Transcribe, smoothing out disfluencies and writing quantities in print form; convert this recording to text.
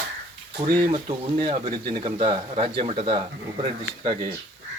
ಕುರಿ ಮತ್ತು ಉಣ್ಣೆ ಅಭಿವೃದ್ಧಿ ನಿಗಮದ ರಾಜ್ಯ ಮಟ್ಟದ ಉಪನಿರ್ದೇಶಕರಾಗಿ.